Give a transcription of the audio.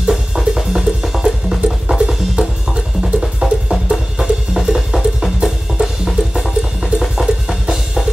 (no speech)